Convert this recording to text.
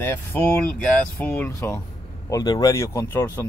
Full, gas full, so all the radio controls on.